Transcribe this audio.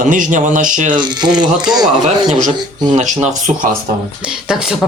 Нижня вона ще полуготова, а верхня вже, ну, починав суха ставати. Так, все.